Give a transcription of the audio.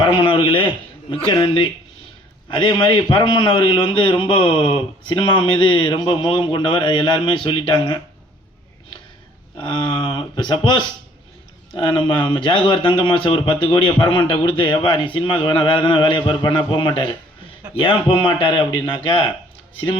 பரமன் அவர்களே மிக்க நன்றி. அதே மாதிரி பரமன் அவர்கள் வந்து ரொம்ப சினிமா மீது ரொம்ப மோகம் கொண்டவர், அது எல்லாருமே சொல்லிட்டாங்க. இப்போ சப்போஸ் நம்ம ஜாகுவார் தங்கமாச ஒரு 10 கோடியை பரமன்ட்ட கொடுத்து, ஏப்பா நீ சினிமாவுக்கு வேணாம் வேறு எதனா வேலையை பாருப்பான்னா போக மாட்டார். ஏன் போக மாட்டார் அப்படின்னாக்கா, சினிமா.